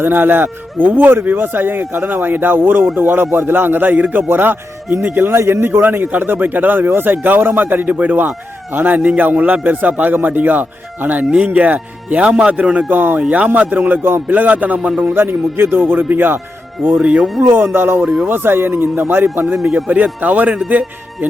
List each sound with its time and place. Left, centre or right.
0.0 s a man's voice: right
15.1 s a man's voice: right
17.0 s a man's voice: centre
17.5 s a man's voice: right
19.7 s a man's voice: right